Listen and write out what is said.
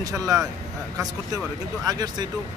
ইনশাল্লাহ কাজ করতে পারে, কিন্তু আগের চেয়ে একটু।